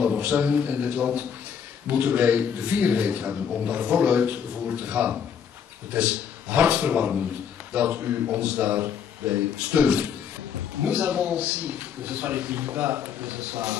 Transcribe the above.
Dat nog zeggen in dit land, moeten wij de fierheid hebben om daar voluit voor te gaan. Het is hartverwarmend dat u ons daarbij steunt. Nous avons aussi, que ce soit les Pays-Bas ou que ce soit